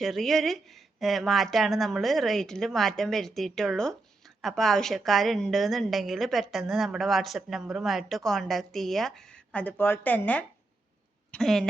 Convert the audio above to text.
ചെറിയൊരു മാറ്റമാണ് നമ്മൾ റേറ്റിൽ മാറ്റം വരുത്തിയിട്ടുള്ളൂ. അപ്പോൾ ആവശ്യക്കാരുണ്ടെന്നുണ്ടെങ്കിൽ പെട്ടെന്ന് നമ്മുടെ വാട്സപ്പ് നമ്പറുമായിട്ട് കോൺടാക്റ്റ് ചെയ്യുക. അതുപോലെ തന്നെ.